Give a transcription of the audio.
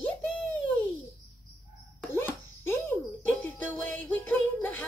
Yippee! Let's sing. This is the way we clean the house.